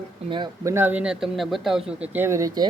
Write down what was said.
અમે બનાવીને તમને બતાવશું કે કેવી રીતે.